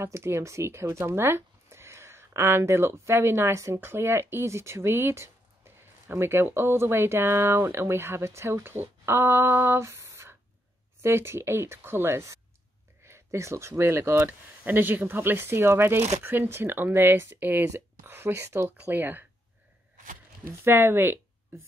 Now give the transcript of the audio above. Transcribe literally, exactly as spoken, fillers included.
Have the D M C codes on there, and they look very nice and clear, easy to read. And we go all the way down and we have a total of thirty-eight colours. This looks really good, and as you can probably see already, the printing on this is crystal clear. Very,